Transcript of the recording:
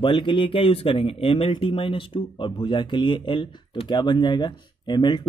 बल के लिए क्या यूज करेंगे, MLT -2 और भुजा के लिए L, तो क्या बन जाएगा ML2।